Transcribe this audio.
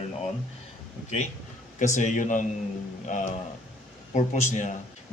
On. Okay? Kasi yun ang purpose niya.